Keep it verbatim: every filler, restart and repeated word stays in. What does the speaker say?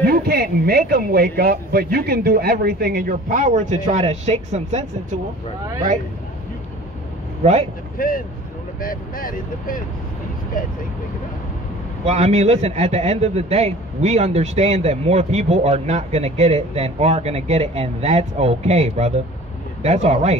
You can't make them wake up, but you can do everything in your power to try to shake some sense into them, right? Right? It depends on the mathematics. It depends. These cats ain't waking up. Well, I mean, listen, at the end of the day, we understand that more people are not going to get it than are going to get it, and that's okay, brother. That's all right.